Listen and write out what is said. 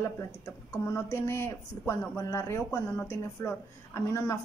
La plantita, como no tiene, cuando, bueno, la riego cuando no tiene flor. A mí no me ha